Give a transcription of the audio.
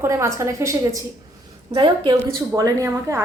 করে মাঝখানে ফেসে গেছি। যাই হোক, কেউ কিছু বলেনি আমাকে।